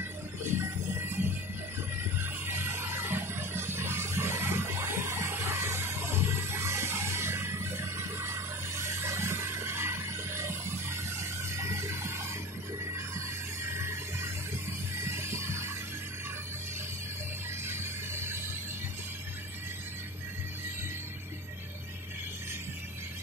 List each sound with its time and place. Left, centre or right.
0.4 s music: right
2.4 s music: right
13.7 s a sound: right
15.0 s music: right
17.6 s music: right